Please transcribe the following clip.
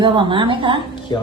ว่ามาไหมคะ